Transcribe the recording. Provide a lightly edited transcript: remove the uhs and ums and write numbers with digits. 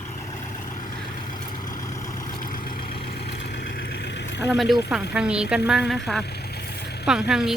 เรามาดูฝั่งทางนี้กันบ้างนะคะ ฝั่งทางนี้